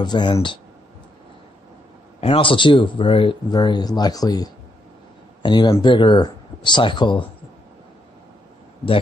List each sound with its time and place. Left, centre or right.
0.0 s speech: centre
2.1 s speech: left